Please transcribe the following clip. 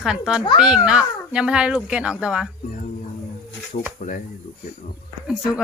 ຂັ້ນຕອນปิ้งเนาะ ยังบ่ทันได้ลูบเกล็ดออกแต่ว่า ยัง ยัง ยัง สุกไปแล้ว ลูบเกล็ดออก สุก